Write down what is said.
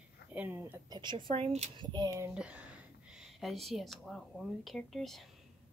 In a picture frame, and as you see, it has a lot of horror movie characters.